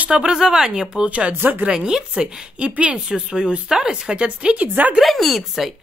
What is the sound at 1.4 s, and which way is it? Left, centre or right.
Speech, right.